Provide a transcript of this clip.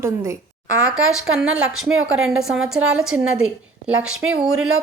ఉంటుంది. ఆకాష్ కన్నా లక్ష్మి ఒక 2 సంవత్సరాలు చిన్నది. లక్ష్మి ఊరిలో.